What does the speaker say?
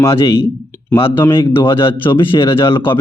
মাঝেই মাধ্যমিক 2024-এর রেজাল্ট কবে?